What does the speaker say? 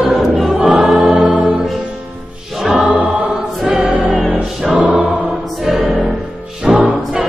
Louange. Chantez, chantez, chantez.